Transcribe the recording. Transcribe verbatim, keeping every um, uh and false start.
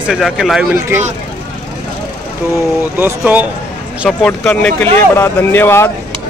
से जाके live milking. तो दोस्तों सपोर्ट करने के लिए बड़ा धन्यवाद।